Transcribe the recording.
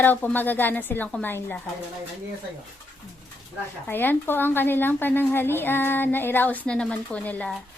Araw po magagana silang kumain lahat. Ayan, hindi yan sa'yo. Gracias. Ayan po ang kanilang pananghalian. Nairaos na naman po nila.